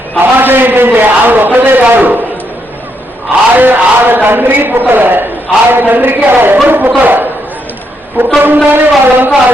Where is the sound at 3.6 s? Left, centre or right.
Right.